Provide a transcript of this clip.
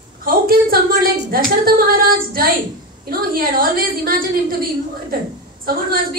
How can someone like Dasharatha Maharaj die? You know, he had always imagined him to be immortal. Someone who has been